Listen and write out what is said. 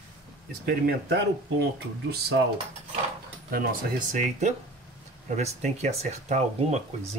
Experimentar o ponto do sal da nossa receita, para ver se tem que acertar alguma coisinha.